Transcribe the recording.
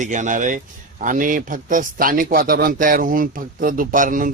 येणार आहे आणि फक्त स्थानिक वातावरण तयार होऊन फक्त दुपारनंतर.